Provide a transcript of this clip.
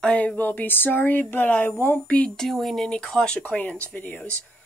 I will be sorry, but I won't be doing any Clash of Clans videos.